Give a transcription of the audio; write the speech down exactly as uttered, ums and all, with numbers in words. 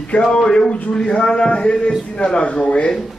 Ikao yeujulihana hele jina la Joel.